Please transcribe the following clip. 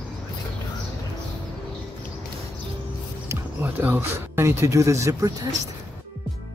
What else? I need to do the zipper test.